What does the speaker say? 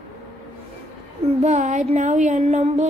But now your number.